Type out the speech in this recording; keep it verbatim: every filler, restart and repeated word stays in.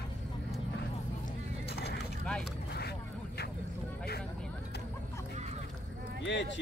Vai. Vai tranquillo. dieci.